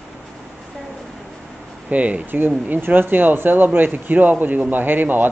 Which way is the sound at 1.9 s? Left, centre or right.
Right.